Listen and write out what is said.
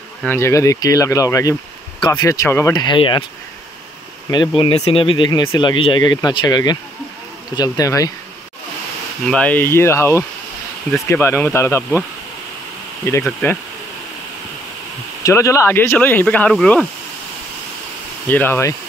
हाँ, जगह देख के ही लग रहा होगा कि काफ़ी अच्छा होगा, बट है यार मेरे बोलने से नहीं, अभी देखने से लग ही जाएगा कितना अच्छा करके। तो चलते हैं भाई। भाई ये रहा वो जिसके बारे में बता रहा था आपको, ये देख सकते हैं। चलो चलो आगे चलो, यहीं पे कहाँ रुक रहे हो। ये रहा भाई।